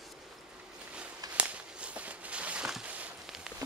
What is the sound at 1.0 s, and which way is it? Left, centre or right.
Walk, right.